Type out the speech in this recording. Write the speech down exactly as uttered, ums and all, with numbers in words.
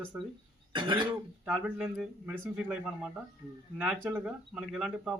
చేస్తుంది. మీరు టాబ్లెట్ లేనిది medicine free life అనమాట. న్యాచురల్గా మనకి ఎలాంటి ప్రాబ్లం.